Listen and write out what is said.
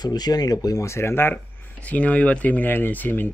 Solución y lo pudimos hacer andar. Si no, iba a terminar en el cementerio.